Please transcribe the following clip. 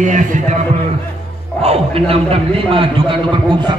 Secara 6 dan 5 juga nomor punggung.